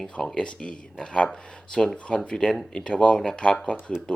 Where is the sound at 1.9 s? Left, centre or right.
Left.